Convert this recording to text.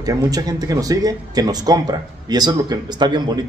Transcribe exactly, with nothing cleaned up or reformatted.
Porque hay mucha gente que nos sigue, que nos compra. Y eso es lo que está bien bonito.